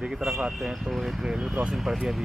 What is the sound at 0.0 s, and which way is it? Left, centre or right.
Speech, centre.